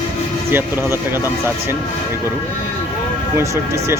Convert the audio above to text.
76,000 টাকা দাম চাচ্ছেন এই গরু। 65-66।